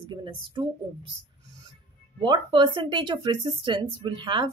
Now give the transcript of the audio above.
Given as 2 ohms. What percentage of resistance will have